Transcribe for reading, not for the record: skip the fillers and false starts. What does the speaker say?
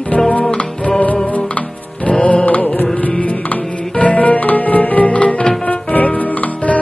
瞳を閉じて。